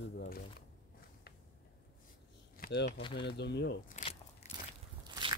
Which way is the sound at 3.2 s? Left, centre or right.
Left.